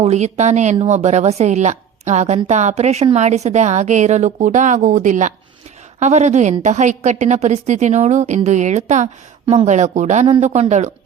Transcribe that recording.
ಉಳಿಯುತ್ತಾನೆ ಎನ್ನುವ ಭರವಸೆ ಇಲ್ಲ. ಹಾಗಂತ ಆಪರೇಷನ್ ಮಾಡಿಸದೆ ಹಾಗೆ ಇರಲು ಕೂಡ ಆಗುವುದಿಲ್ಲ. ಅವರದು ಎಂತಹ ಇಕ್ಕಟ್ಟಿನ ಪರಿಸ್ಥಿತಿ ನೋಡು ಎಂದು ಹೇಳುತ್ತಾ ಮಂಗಳ ಕೂಡ ನೊಂದುಕೊಂಡಳು.